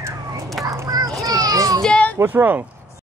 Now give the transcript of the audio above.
What's wrong?